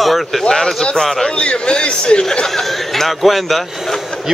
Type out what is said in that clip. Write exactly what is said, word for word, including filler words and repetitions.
Worth it. That is a product. Totally amazing. Now, Gwenda, you.